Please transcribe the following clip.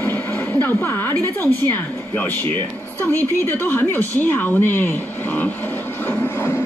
老爸，你欲创啥？要洗。上一批的都还没有洗好呢。啊。